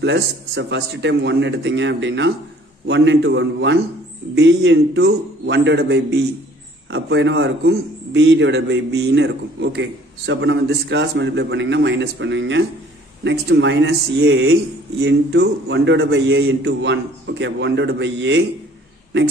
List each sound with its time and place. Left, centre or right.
0.0 s a man's voice: right